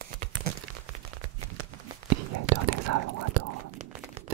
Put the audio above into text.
예전에 사용하던.